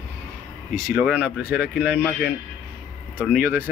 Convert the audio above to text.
Y si logran apreciar aquí en la imagen, el tornillo de